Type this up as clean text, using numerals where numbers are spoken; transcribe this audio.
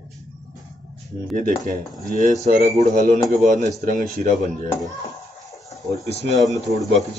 ये देखें, ये सारा गुड़ हल होने के बाद ना इस तरह का शीरा बन जाएगा। और इसमें आपने थोड़ी बाकी।